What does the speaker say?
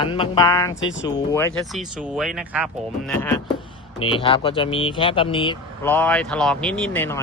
บางๆสวยๆแชสซีสวยนะครับผมนะฮะ นี่ครับก็จะมีแค่ตำหนิรอยถลอกนิดๆหน่อยๆ